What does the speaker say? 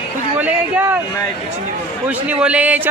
कुछ बोलेगा क्या? नहीं, कुछ नहीं बोलना. कुछ नहीं बोलेगा.